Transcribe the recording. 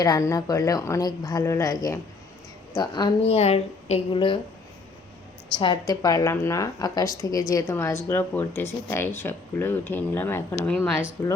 রান্না করলে অনেক ভালো লাগে। তো আমি আর এগুলো ছাড়তে পারলাম না, আকাশ থেকে যেহেতু মাছগুলো পড়তেছে তাই সবগুলো উঠিয়ে নিলাম। এখন আমি মাছগুলো।